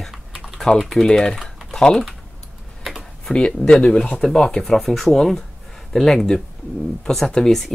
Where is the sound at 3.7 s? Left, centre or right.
Centre.